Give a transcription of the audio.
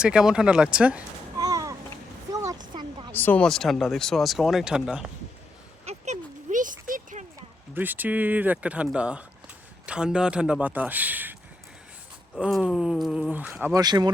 আজকে কেমন ঠান্ডা লাগছে? So much ঠান্ডা। সো মাচ ঠান্ডা, দেখছো আজকে অনেক ঠান্ডা। আজকে বৃষ্টি ঠান্ডা। বৃষ্টির একটা ঠান্ডা, ঠান্ডা ঠান্ডা বাতাস। ও আবার সে মনে।